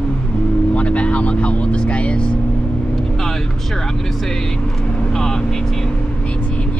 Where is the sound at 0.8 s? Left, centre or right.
Left.